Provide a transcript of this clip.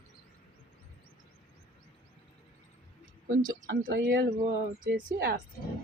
కొంచెం అంత ఏళ్ళు చేసి వేస్తాం.